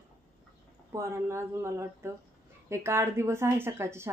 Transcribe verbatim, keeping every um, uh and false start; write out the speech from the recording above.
पोरांना अजून मला वाटतं एक आठ दिवस आहे सकाळची शाळा.